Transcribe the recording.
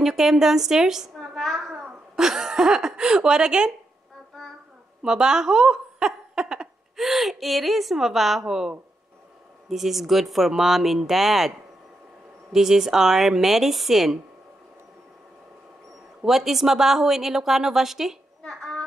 You came downstairs? Mabaho. What again? Mabaho. Mabaho? It is mabaho. This is good for mom and dad. This is our medicine. What is mabaho in Ilocano, Vashti?